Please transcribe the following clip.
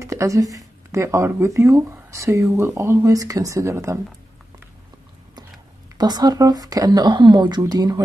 As if they are with you, so you will always consider them. تصرف كأنهم موجودين.